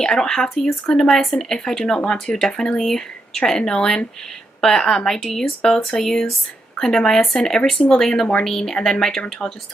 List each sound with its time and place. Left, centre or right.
0.0 s speech: centre
8.7 s speech: centre
9.4 s speech: left